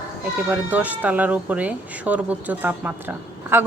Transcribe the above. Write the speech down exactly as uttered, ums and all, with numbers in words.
একেবারে দশ তলার উপরে সর্বোচ্চ তাপমাত্রা।